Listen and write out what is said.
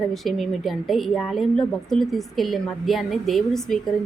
విషయం ఏమిటి అంటే ఈ ఆలయంలో భక్తులు తీసుకెళ్లే మద్యాన్ని దేవుడు స్వీకరించ.